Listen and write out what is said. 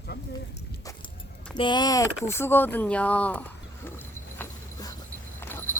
네, 고수거든요.